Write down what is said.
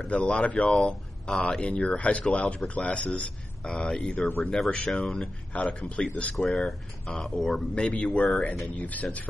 That a lot of y'all in your high school algebra classes either were never shown how to complete the square, or maybe you were and then you've since